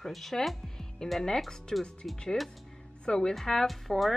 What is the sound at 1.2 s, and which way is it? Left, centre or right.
Speech, centre.